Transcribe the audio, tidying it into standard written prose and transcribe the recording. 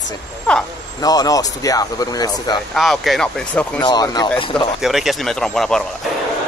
Ah. No, no, ho studiato per l'università. Ah, ok, no, pensavo come architetto. No. Ti avrei chiesto di mettere una buona parola.